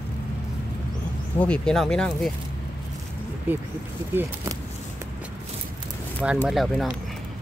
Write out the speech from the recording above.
โอ้ พี่ พี่น้อง พี่น้อง พี่ พี่ พี่ พี่ พี่ หว่านหมดแล้วพี่น้อง